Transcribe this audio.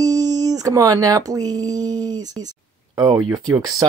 Come on now, please. Oh, you feel excited.